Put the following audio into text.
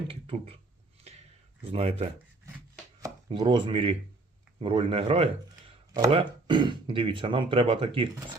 Тут, знаєте, в розмірі роль не грає. Але дивіться, нам треба такі.